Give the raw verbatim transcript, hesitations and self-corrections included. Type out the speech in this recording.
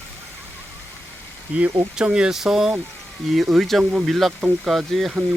이 옥정에서 이 의정부 민락동까지 한